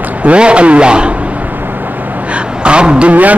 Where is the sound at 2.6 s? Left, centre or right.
Centre.